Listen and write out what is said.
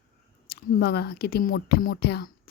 बघा किती मोठ्या मोठ्या.